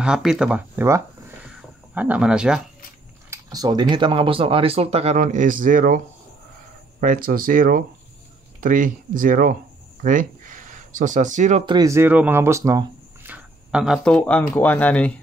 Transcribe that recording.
Happy ta ba, di ba? Ana man na siya. So dinhi ta mga boss no, ang resulta karon is 0, right? So 0 3 0. Okay? So sa 0 3 0 mga boss no, ang ato ang kuan ani.